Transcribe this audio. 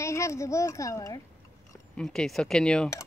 I have the blue color. Okay, so can you?